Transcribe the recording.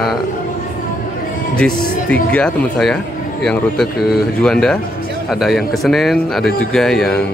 JIS 3 teman saya yang rute ke Juanda, ada yang ke Senen, ada juga yang